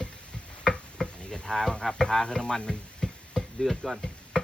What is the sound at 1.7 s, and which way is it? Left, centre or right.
Music, left.